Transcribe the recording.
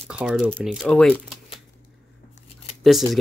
card openings. Oh wait, this is